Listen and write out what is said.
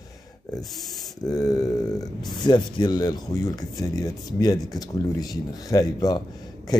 بزاف ديال الخيول كتسالي التسمية دي كتكون l'origine خايبة.